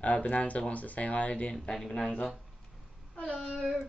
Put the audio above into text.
Bonanza wants to say hi, Danny Bonanza. Hello.